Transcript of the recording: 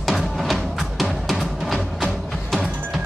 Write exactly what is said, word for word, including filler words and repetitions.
(no speech)